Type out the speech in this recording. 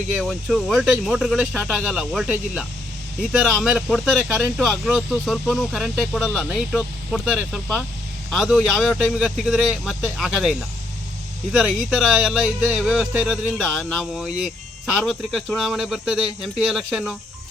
ಒಂಚೂರು voltage ಮೋಟ್ರುಗಳೇ start ಆಗಲ್ಲ, voltage ಇಲ್ಲ. ಈ ಥರ ಆಮೇಲೆ ಕೊಡ್ತಾರೆ ಕರೆಂಟು, ಹಗ್ಲೊತ್ತು ಸ್ವಲ್ಪನೂ ಕರೆಂಟೇ ಕೊಡಲ್ಲ, ನೈಟ್ ಹೊತ್ತು ಕೊಡ್ತಾರೆ ಸ್ವಲ್ಪ. ಅದು ಯಾವ್ಯಾವ ಟೈಮಿಗೆ ತೆಗೆದ್ರೆ ಮತ್ತೆ ಹಾಕೋದೇ ಇಲ್ಲ. ಈ ಥರ ಎಲ್ಲ ಇದ್ದ ವ್ಯವಸ್ಥೆ ಇರೋದ್ರಿಂದ ನಾವು ಈ ಸಾರ್ವತ್ರಿಕ ಚುನಾವಣೆ ಬರ್ತದೆ, MP election.